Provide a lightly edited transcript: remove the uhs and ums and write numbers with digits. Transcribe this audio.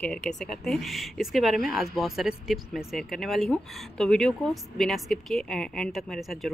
Care कैसे करते हैं, इसके बारे में आज बहुत सारे टिप्स मैं शेयर करने वाली हूँ। तो वीडियो को बिना स्किप किए एंड तक मेरे साथ जरूर।